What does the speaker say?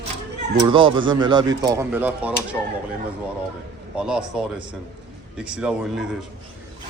Burada bizim elə bir takım belə kara çakmaklığımız var abi. Allah ısrar etsin. İkisi de oyunludur.